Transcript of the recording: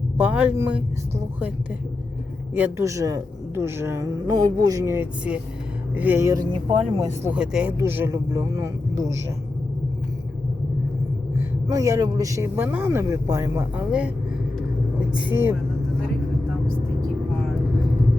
Пальми, слухайте. Я дуже, дуже, ну, обожнюю ці веєрні пальми. Слухайте, я їх дуже люблю. Ну, дуже. Ну, я люблю ще й бананові пальми, але оці. На Тенерифе там стільки пальм.